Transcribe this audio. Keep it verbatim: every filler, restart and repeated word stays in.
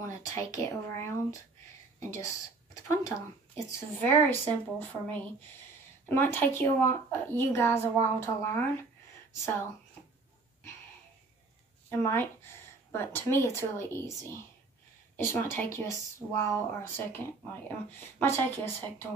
Want to take it around and just put the ponytail on. It's very simple for me. It might take you a while, you guys a while to learn, so it might, but to me it's really easy. It just might take you a while or a second. Like, it might take you a second.